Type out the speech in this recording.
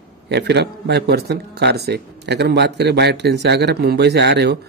या फिर आप by personal car से। अगर हम बात करें बाय ट्रेन से, अगर आप मुंबई से आ रहे हो।